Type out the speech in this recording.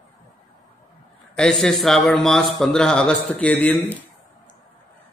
ऐसे श्रावण मास 15 अगस्त के दिन।